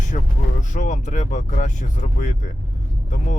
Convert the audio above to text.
Що вам треба краще зробити. Тому